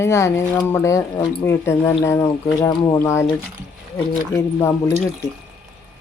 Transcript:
ഞാൻ നമ്മുടെ വീട്ടിൽ നിന്ന് തന്നെ നമുക്ക് 3-4 ഒരു ഇരുമ്പാമ്പുളി കിട്ടി.